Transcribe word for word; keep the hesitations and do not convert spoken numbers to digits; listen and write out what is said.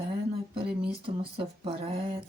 Сценою перемістимося вперед.